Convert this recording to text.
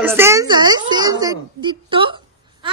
Same छ है, same छ, डिट्टो।